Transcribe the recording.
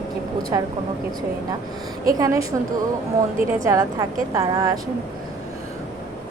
কি বোঝার কোনো কিছুই না। এখানে শুধু মন্দিরে যারা থাকে তারা আসেন।